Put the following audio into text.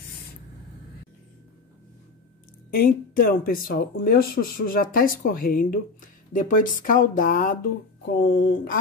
Então, pessoal, o meu chuchu já tá escorrendo, depois de escaldado com